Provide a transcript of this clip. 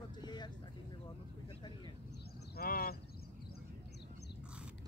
चाहिए यार, स्टार्टिंग में वार्म अप कोई करता नहीं है। हाँ।